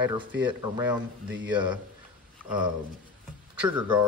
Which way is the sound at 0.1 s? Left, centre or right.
Centre.